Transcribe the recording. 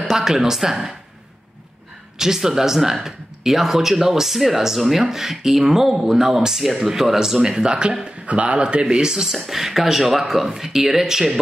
Pakleno stanje. Čisto da znate. I ja hoću da ovo svi razumiju i mogu na ovom svjetlu to razumjeti. Dakle, hvala tebi, Isuse. Kaže ovako: I reče.